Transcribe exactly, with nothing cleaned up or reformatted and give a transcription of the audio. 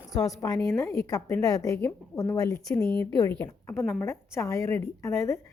Sauce പാനിൽ നിന്ന് ഈ കപ്പിന്റെ അകത്തേക്കും ഒന്ന് വലിച്ച് നീട്ടി ഒഴിക്കണം. അപ്പം നമ്മുടെ ചായ റെഡി. അതായത്.